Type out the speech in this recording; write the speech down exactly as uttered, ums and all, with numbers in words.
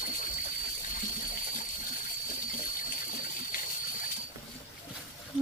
(no speech)